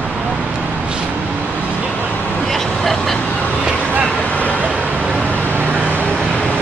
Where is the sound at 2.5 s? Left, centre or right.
Centre.